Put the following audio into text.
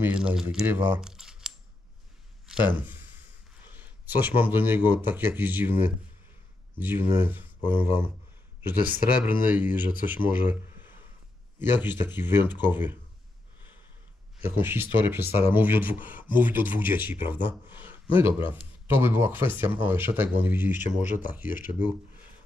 Jednak wygrywa ten. Coś mam do niego taki jakiś dziwny, dziwny, powiem wam, że to jest srebrny i że coś może jakiś taki wyjątkowy. Jakąś historię przedstawia, mówi do dwóch dzieci, prawda? No i dobra, to by była kwestia, o, jeszcze tego nie widzieliście może, taki jeszcze był.